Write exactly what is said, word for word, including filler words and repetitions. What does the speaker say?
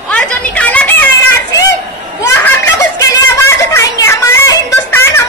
और जो निकाला गया N R C, वो हम लोग उसके लिए आवाज उठाएंगे। हमारा हिंदुस्तान।